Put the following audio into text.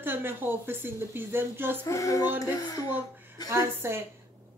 Tell me how to sing the piece. Them just put me on the stove and say,